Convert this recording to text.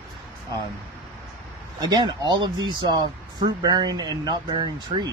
Again, all of these fruit-bearing and nut-bearing trees.